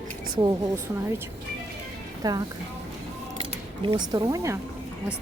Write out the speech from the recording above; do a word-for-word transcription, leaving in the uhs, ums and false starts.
Свого голосу навіть. Так. Двостороння. Ось.